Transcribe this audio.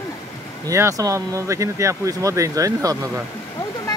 यहाँसम्म आउनुदेखि त्यहाँ पुगेपछि मात्रै देखिन्छ होइन त। त।